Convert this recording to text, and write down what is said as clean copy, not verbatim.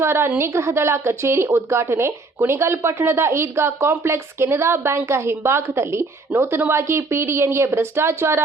ನಿಗ್ರಹ ದಳ ಕಚೇರಿ ಉದ್ಘಾಟನೆ. ಕುಣಿಗಲ್ ಪಟ್ಟಣದ ಈದ್ಗಾ ಕಾಂಪ್ಲೆಕ್ಸ್ ಕೆನರಾ ಬ್ಯಾಂಕ್ ಹಿಂಭಾಗದಲ್ಲಿ ನೂತನವಾಗಿ ಪಿಡಿಎನ್ಎ ಭ್ರಷ್ಟಾಚಾರ.